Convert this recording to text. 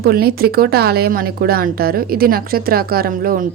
టెంపుల్ని త్రికోట ఆలయం అని కూడా అంటారు. ఇది నక్షత్రాకారంలో ఉంటుంది.